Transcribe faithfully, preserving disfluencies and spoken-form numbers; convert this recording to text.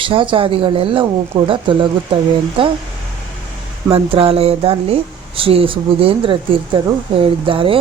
ಪಿಶಾಚಾದಿಗಳೆಲ್ಲವೂ ಕೂಡ ತೊಲಗುತ್ತವೆ ಅಂತ ಮಂತ್ರಾಲಯದಲ್ಲಿ ಶ್ರೀ ಸುಬುಧೇಂದ್ರ ತೀರ್ಥರು ಹೇಳಿದ್ದಾರೆ.